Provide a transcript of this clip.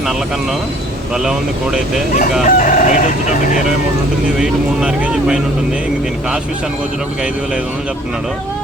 నల్లకన్ను భలే ఉంది కోడైతే. ఇంకా హైట్ వచ్చేటప్పటికి 23 ఉంటుంది, వెయిట్ 3.5 కేజీ పైన ఉంటుంది. ఇంక దీని కాస్ట్ విషయానికి వచ్చేటప్పటికి 5,500 చెప్తున్నాడు.